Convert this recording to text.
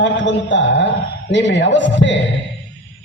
ಹಾಕಿದಂಥ ನಿಮ್ಮ ವ್ಯವಸ್ಥೆ.